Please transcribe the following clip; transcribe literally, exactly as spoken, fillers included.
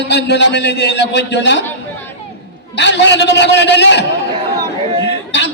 কান্দো না মেলে দিয়ে না কইতো না। গান করে তো তোমরা করে দিলে। গান।